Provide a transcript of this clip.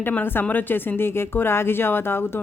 అంటే మనకు సమ్మర్ వచ్చేసింది, ఇక ఎక్కువ రాగి జావా తాగుతూ.